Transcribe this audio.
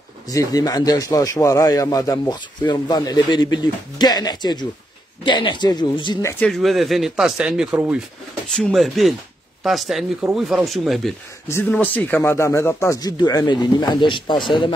زيد اللي ما عندهاش l'hachoir، يا مدام وقت في رمضان على بالي باللي كاع نحتاجوه، كاع نحتاجوه. وزيد نحتاجو هذا ثاني طاس تاع الميكروويف، سومه هبال. طاس تاع الميكروويف راه سومه هبال. زيد نوصيك مدام، هذا الطاس جدو عملي، اللي ما عندهاش الطاس هذا.